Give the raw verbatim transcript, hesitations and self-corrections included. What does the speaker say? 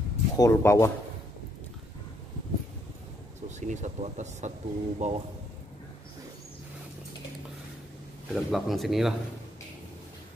Hole bawah. So sini satu atas, satu bawah. Dekat belakang sini lah.